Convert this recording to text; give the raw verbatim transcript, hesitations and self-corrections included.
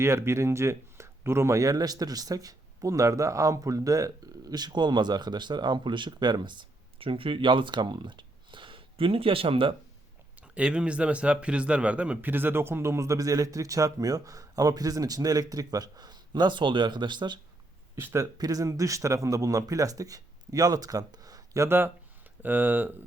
Diğer birinci duruma yerleştirirsek bunlar da ampulde ışık olmaz arkadaşlar. Ampul ışık vermez. Çünkü yalıtkan bunlar. Günlük yaşamda evimizde mesela prizler var, değil mi? Prize dokunduğumuzda bize elektrik çarpmıyor ama prizin içinde elektrik var. Nasıl oluyor arkadaşlar? İşte prizin dış tarafında bulunan plastik yalıtkan ya da e,